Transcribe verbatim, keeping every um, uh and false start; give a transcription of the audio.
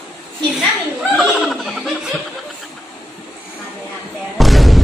என்ன நீங்க ஒளியறீங்க? அது அந்த இடத்துல.